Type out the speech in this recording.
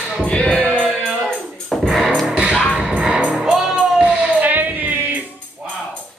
Yeah. Whoa! 80s. Wow.